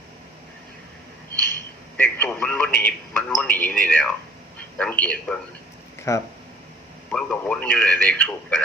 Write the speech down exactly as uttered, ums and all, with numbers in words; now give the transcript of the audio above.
เลขธูปมันบ่หนีมันบ่หนีนี่แหล้ว สังเกตเบิ่ง ครับ มันก็วนอยู่ในเลขธูปก็